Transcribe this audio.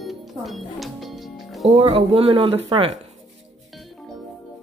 Or a woman on the front.